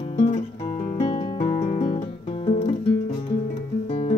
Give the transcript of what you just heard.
(no speech)